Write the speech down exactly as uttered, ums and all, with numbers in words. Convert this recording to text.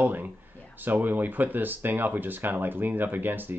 Building. Yeah. So when we put this thing up, we just kinda like leaned it up against the